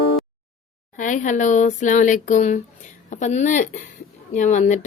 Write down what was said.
Hi, hello, അസ്സലാമു അലൈക്കും. അപ്പം ഇന്ന് ഞാൻ വന്നിട്ട്.